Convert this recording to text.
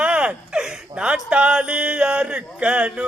நாட்டாளி அறுக்கணும்.